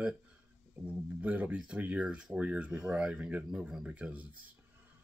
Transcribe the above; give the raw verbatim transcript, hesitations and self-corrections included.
It'll be three years, four years before I even get moving because it's.